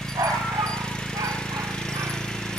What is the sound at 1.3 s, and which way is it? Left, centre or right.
Jackhammer, centre.